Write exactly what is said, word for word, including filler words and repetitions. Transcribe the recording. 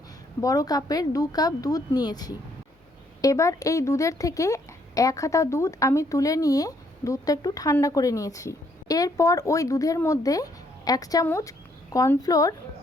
বড় কাপের দু কাপ দুধ নিয়েছি। এবার এই দুধের থেকে এক হাতা দুধ আমি তুলে নিয়ে দুধটা একটু ঠান্ডা করে নিয়েছি। এরপর ওই দুধের মধ্যে এক চামচ কর্নফ্লোর।